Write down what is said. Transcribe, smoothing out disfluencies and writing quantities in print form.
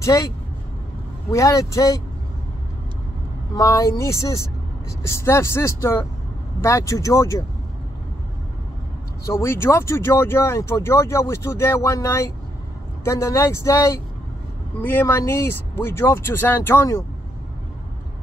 We had to take my niece's stepsister back to Georgia. So we drove to Georgia, and for Georgia, we stood there one night. Then the next day, me and my niece, we drove to San Antonio.